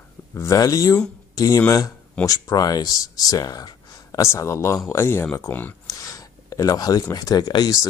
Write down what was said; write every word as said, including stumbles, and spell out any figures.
Value قيمة، مش price سعر. أسعد الله أيامكم. لو حضرتك محتاج أي.